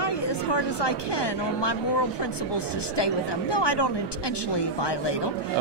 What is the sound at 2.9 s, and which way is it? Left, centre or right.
A woman's voice, left.